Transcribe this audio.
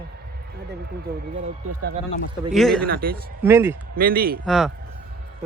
हा, ते खुर्च्या उतरी गेला, टेस्ट करा ना मस्त. मेहंदी ना टेस्ट. मेहंदी. मेहंदी. हां.